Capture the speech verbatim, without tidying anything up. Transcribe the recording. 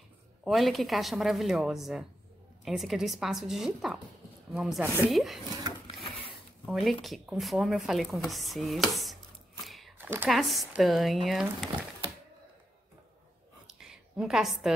Olha que caixa maravilhosa. Esse aqui é do Espaço Digital. Vamos abrir? Olha aqui, conforme eu falei com vocês, o castanha, um castanha.